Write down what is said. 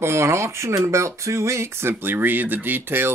On auction in about 2 weeks. Simply read the details.